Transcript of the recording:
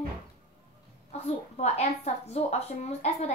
Ach so, boah, ernsthaft, so aufstehen. Man muss erstmal.